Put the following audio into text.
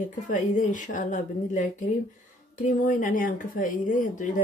Ka faa'iiday insha Allah bidnillahi kariim. Kariim weyn ani aan ka faa'iiday hadduu.